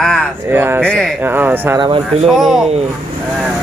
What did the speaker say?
Ya, sarapan dulu nih.